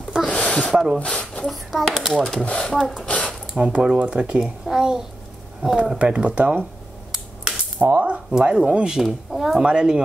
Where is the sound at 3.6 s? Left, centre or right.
Right.